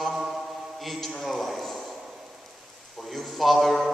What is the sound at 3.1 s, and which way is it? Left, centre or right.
Speech, centre.